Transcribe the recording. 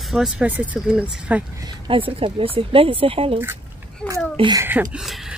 First person to be notified. I think I bless you. Bless you, say hello. Hello.